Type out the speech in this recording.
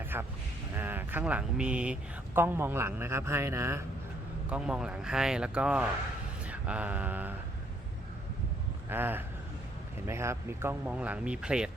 นะครับ ข้างหลังมีกล้องมองหลังนะครับให้นะ กล้องมองหลังให้แล้วก็ เห็นไหมครับ มีกล้องมองหลังมี plate.